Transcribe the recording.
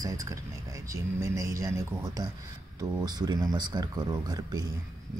करने का है। जिम में नहीं जाने को होता तो सूर्य नमस्कार करो घर पे ही।